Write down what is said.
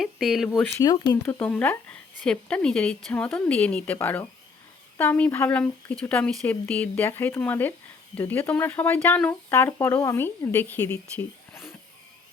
তেল বসিয়েও কিন্তু তোমরা শেপটা নিজের ইচ্ছা মতন দিয়ে নিতে পারো। তো আমি ভাবলাম কিছুটা আমি শেপ দিয়ে দেখাই তোমাদের, যদিও তোমরা সবাই জানো, তারপরেও আমি দেখিয়ে দিচ্ছি।